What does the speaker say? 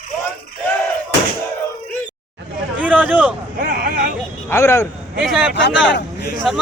ఈరోజు దేశవ్యాప్తంగా.